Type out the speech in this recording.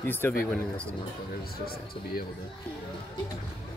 You'd still be winning this team. Players just to be able to.